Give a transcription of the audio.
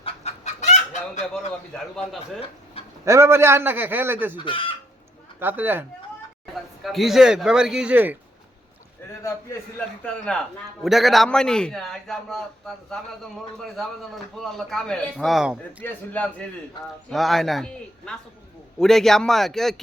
বড় ভাবি ঝাড়ু বান্ধ আছে। এই ব্যাপারে আহেন না, খেয়ে লাইতেছি তো, তাড়াতাড়ি আহেন। কি যে ব্যাপার, কি যে? এটা তো পিএ সিলা দিতারে না। ওটা কেটে আম্মাই নি? আজ আমরা তার জামাই জন মরল বাড়ি জামাই জন বলাল কামে। হ্যাঁ। এটা পিএ সিলা আনছে। হ্যাঁ, আইন আইন। ওটা কি আম্মা?